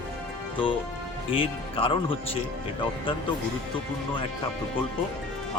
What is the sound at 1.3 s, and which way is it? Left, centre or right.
Speech, centre.